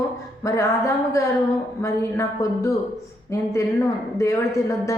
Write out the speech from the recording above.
మరి ఆదాము గారు మరి నాకొద్దు, నేను తిన్ను, దేవుడు తినొద్దని.